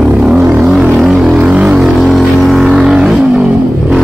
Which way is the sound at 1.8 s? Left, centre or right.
Centre.